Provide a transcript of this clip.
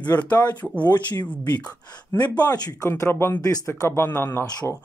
Відвертають в очі вбік. Не бачать контрабандисти кабана нашого.